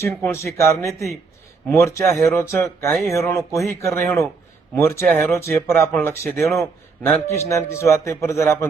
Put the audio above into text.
कोणसी कारणेती मोर्चा हेरोच, काई हेरोणो, कोही कर रेहणो, मोर्चा हेरोच, ये पर आपण लक्ष देणो। नानकीस नानकीस वाते पर जर आपण।